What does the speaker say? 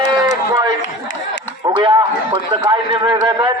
एक पॉईंट. बघूया पंच काय निर्णय देत आहेत.